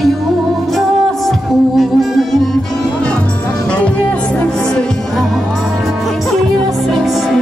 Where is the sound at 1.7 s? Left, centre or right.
Centre.